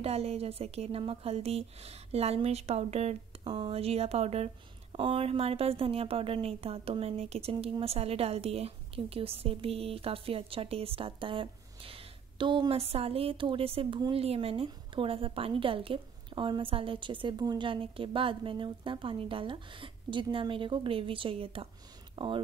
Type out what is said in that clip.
डाले, जैसे कि नमक, हल्दी, लाल मिर्च पाउडर, जीरा पाउडर, और हमारे पास धनिया पाउडर नहीं था तो मैंने किचन किंग मसाले डाल दिए क्योंकि उससे भी काफ़ी अच्छा टेस्ट आता है। तो मसाले थोड़े से भून लिए मैंने थोड़ा सा पानी डाल के, और मसाले अच्छे से भून जाने के बाद मैंने उतना पानी डाला जितना मेरे को ग्रेवी चाहिए था। और।